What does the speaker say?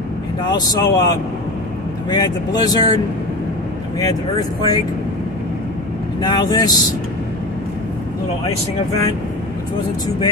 And also, we had the blizzard, and we had the earthquake, and now this little icing event, which wasn't too bad.